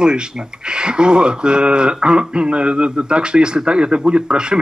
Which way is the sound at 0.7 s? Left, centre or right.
Right.